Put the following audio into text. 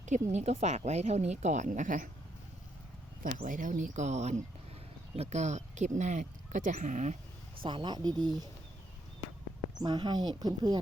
คลิปนี้ก็ฝากไว้เท่านี้ก่อนนะคะ ฝากไว้เท่านี้ก่อน แล้วก็คลิปหน้าก็จะหาสาระดีๆ มาให้เพื่อนๆ